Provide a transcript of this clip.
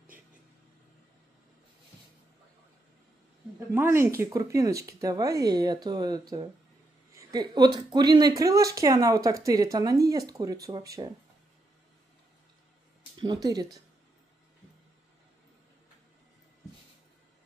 Маленькие крупиночки давай ей, а то это... Вот куриные крылышки она вот так тырит, она не ест курицу вообще. Но тырит.